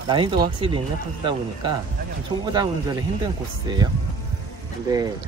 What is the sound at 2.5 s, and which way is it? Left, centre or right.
Speech, centre.